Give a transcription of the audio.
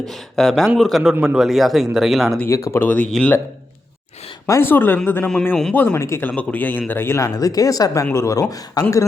Bangalore cantonment வழியாக இந்த ரயிலானது இயக்கப்படுவது இல்லை. மைசூர்லேருந்து தினமுமே 9 மணிக்கு கிளம்பக்கூடிய இந்த ரயிலானது KSR Bangalore வரும். அங்கிருந்து.